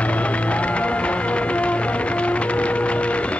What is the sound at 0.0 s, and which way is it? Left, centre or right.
Music, left.